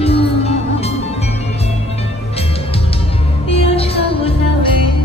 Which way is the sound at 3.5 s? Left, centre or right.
Left.